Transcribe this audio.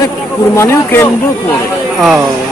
কুরবানিও কেন্দ্র করে। ও।